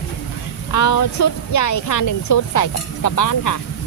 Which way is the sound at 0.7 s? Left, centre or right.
Left.